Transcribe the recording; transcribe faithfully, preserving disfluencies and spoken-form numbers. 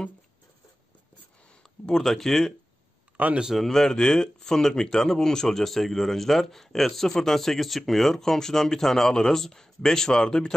Buradaki annesinin verdiği fındık miktarını bulmuş olacağız sevgili öğrenciler. Evet, sıfırdan sekiz çıkmıyor. Komşudan bir tane alırız. beş vardı. Bir tane